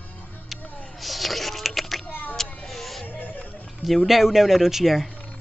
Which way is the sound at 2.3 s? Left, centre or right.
Centre.